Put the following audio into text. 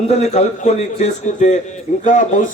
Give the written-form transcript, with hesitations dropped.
అందరినీ కలుపుకొని చేసుకుంటే ఇంకా భవిష్యత్తు.